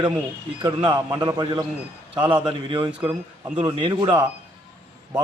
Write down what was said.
ఇక్కడున్న మండల ప్రజలము చాలా దాన్ని వినియోగించుకోవడము, అందులో నేను కూడా.